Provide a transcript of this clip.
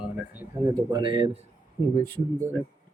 আর এখানে দোকানের খুবই সুন্দর।